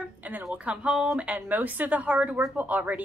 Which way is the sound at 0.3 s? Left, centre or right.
Centre.